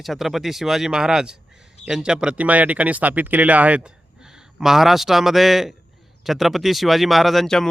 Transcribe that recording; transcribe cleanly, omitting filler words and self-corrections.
छत्रपती शिवाजी महाराज यांच्या प्रतिमा या ठिकाणी स्थापित केलेल्या आहेत. महाराष्ट्रामध्ये छत्रपती शिवाजी महाराजांच्या.